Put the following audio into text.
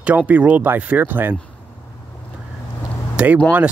Don't be ruled by fear plan. They want to